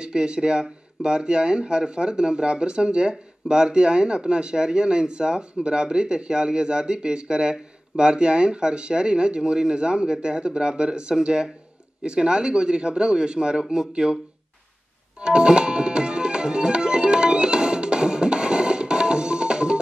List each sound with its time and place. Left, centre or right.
0.0 s speech: right
15.1 s tabla: right